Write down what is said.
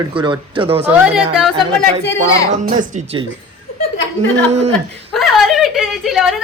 എടുക്കൂല, ഒറ്റ ദിവസം. ഒരു ദിവസം കൊണ്ട് അടിച്ചു തരൂലേ? പറന്ന് സ്റ്റിച്ച് ചെയ്യും. ഒരു മിനിറ്റ് ചേച്ചിയില്ല, ഒരു.